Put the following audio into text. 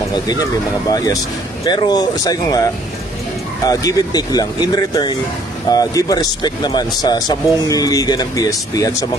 Mga ganyan, may mga bias. Pero sabi ko nga, give and take lang. In return, give a respect naman sa buong liga ng PSP at sa mga